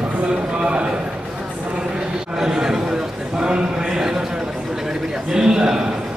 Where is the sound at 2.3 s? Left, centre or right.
Centre.